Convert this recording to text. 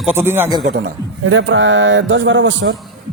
কতদিন আগের ঘটনা? এটা প্রায় 10-12 বছর।